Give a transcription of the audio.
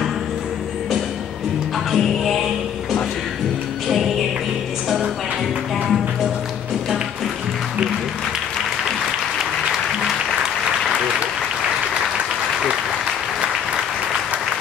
Playing in this and